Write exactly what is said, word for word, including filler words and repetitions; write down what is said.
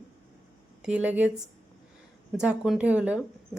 ती लगेच झाकून ठेवलं.